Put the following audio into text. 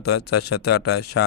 4 7 28, 7।